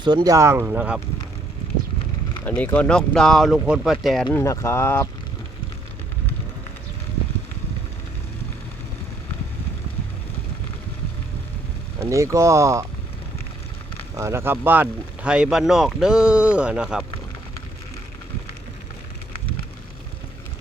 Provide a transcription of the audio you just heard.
สวนยางนะครับ อันนี้ก็น็อกดาวน์ลุงพลป้าแตนนะครับ อันนี้ก็ นะครับบ้านไทยบ้านนอกเด้อนะครับ